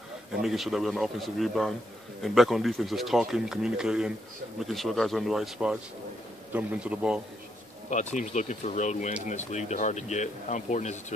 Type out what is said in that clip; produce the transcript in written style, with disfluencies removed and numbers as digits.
and making sure that we're on the offensive rebound. And back on defense, just talking, communicating, making sure guys are in the right spots, jumping to the ball. A lot of teams looking for road wins in this league. They're hard to get. How important is it to